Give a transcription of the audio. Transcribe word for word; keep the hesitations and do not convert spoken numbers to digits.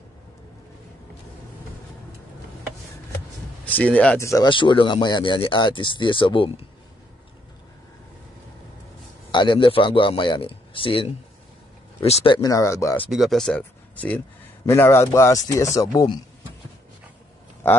See, the artist have a show down in Miami and the artist stay so boom. And them left and go to Miami. See? Respect Mineral Boss. Big up yourself. See? Mineral Boss stay so boom.